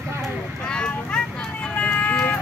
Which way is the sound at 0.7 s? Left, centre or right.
Centre.